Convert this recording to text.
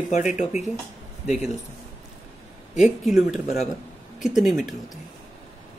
Important topic है। देखिए दोस्तों, 1 किलोमीटर बराबर कितने मीटर होते हैं?